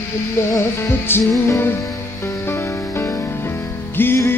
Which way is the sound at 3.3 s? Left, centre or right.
Left.